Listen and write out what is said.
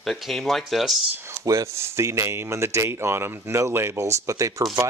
that came like this with the name and the date on them, no labels, but they provide.